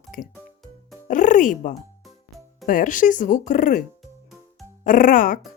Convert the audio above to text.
Риба. Перший звук Р. Рак.